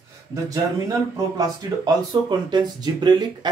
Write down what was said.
The germinal proplastid also contains gibberellic